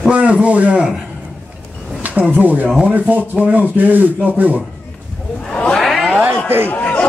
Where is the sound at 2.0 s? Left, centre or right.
Right.